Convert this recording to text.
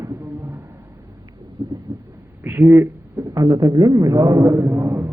Bir şey anlatabiliyor muyum acaba?